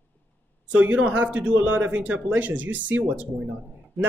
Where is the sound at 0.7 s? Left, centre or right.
Right.